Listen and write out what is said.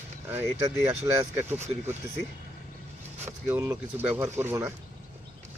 এটা দিয়ে আসলে আজকে টোপ তৈরি করতেছি, আজকে অন্য কিছু ব্যবহার করব না।